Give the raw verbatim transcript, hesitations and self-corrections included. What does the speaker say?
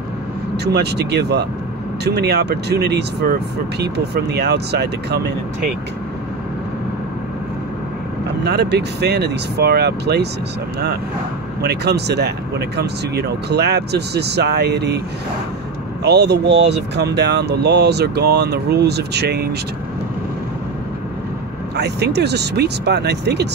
Too much to give up. Too many opportunities for, for people from the outside to come in and take. I'm not a big fan of these far out places. I'm not. When it comes to that, when it comes to, you know, collapse of society, all the walls have come down, the laws are gone, the rules have changed. I think there's a sweet spot, and I think it's